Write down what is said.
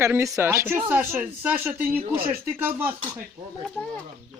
Корми Сашу. А что, Саша? Саша, ты не кушаешь, ты колбаску хоть.